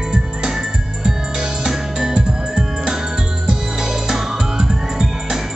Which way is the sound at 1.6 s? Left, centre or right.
Centre.